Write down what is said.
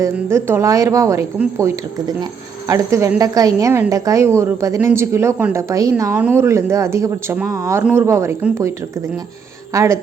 900 ரூபா வரைக்கும் போயிட்டுருக்குதுங்க. அடுத்து வெண்டைக்காய்ங்க. வெண்டைக்காய் ஒரு 15 கிலோ கொண்ட பை 400லேருந்து அதிகபட்சமாக 600 ரூபா வரைக்கும் போயிட்டுருக்குதுங்க. அடுத்து.